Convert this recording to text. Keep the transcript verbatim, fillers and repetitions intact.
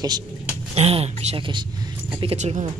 Guys. Nah, bisa guys. Tapi kecil banget.